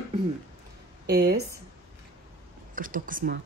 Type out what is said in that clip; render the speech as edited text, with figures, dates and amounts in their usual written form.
S 49 manat.